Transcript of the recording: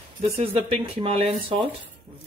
This is the pink Himalayan salt.